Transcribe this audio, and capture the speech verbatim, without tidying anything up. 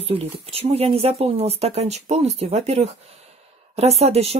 Улиток. Почему я не заполнила стаканчик полностью? Во-первых, рассада еще